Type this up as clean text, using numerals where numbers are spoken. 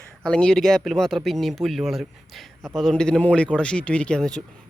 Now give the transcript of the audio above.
അല്ലെങ്കിൽ ഈ ഒരു ഗ്യാപ്പിൽ മാത്രം പിന്നെയും പുല്ല് വളരും. അപ്പോൾ അതുകൊണ്ട് ഇതിന്റെ മുകളിൽ കൂടെ ഷീറ്റ് വിരിക്കാമെന്ന് വെച്ചു.